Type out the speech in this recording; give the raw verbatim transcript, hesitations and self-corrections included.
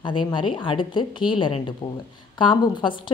அதே மாதிரி அடுத்து கீழே ரெண்டு பூவு, காம்பு ஃபஸ்ட்டு.